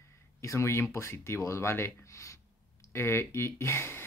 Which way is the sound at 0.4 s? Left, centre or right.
Left.